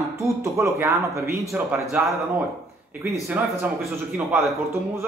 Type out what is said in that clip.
Tutto quello che hanno per vincere o pareggiare da noi. E quindi se noi facciamo questo giochino qua del cortomuso,